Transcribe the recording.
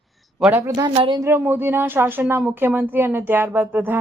વડાપ્રધાન નરેન્દ્ર મોદીના શાસનના મુખ્યમંત્રી અને ત્યારબાદ પ્રધાન.